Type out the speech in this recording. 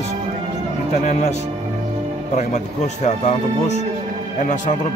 Ήταν ένας πραγματικός θεατράνθρωπος, ένας άνθρωπος.